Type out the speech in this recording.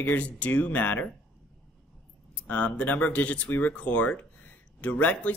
Figures do matter. The number of digits we record directly